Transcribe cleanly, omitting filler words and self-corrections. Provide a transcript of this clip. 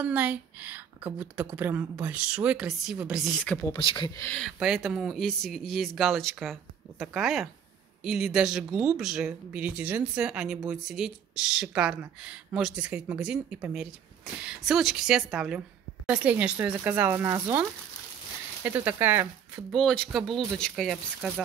Как будто такой прям большой, красивой бразильской попочкой. Поэтому, если есть галочка вот такая, или даже глубже, берите джинсы, они будут сидеть шикарно. Можете сходить в магазин и померить. Ссылочки все оставлю. Последнее, что я заказала на Озон, это вот такая футболочка-блузочка, я бы сказала.